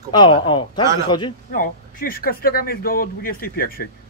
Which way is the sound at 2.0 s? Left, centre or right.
Left.